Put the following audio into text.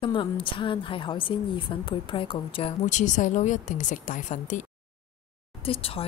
今日午餐係海鮮意粉配 Prego 醬，每次細佬一定食大份啲。啲菜。